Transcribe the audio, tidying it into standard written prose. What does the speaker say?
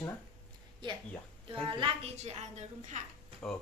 Yeah. Yeah. Your luggage and room card.